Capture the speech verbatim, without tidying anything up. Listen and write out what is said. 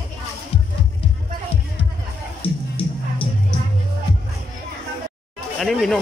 อันนี้มีนม